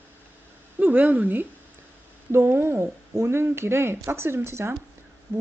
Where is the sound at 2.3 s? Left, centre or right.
Right.